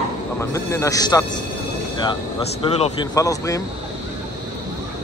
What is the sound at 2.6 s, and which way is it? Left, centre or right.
A man's voice, centre.